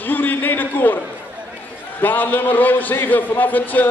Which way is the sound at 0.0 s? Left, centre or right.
Left.